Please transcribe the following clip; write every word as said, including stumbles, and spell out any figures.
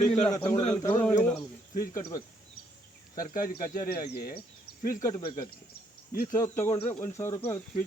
Fees ಕಟ್ಟಬೇಕು. ಸರ್ಕಾರಿ ಕಚೇರಿಯಾಗಿ fees ಕಟ್ಟಬೇಕು ಅದಕ್ಕೆ. ಈ ಸಾವಿರ ತೊಗೊಂಡ್ರೆ ಒಂದು ಸಾವಿರ ರೂಪಾಯಿ ಫೀಸ್.